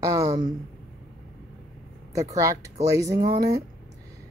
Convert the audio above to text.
the cracked glazing on it.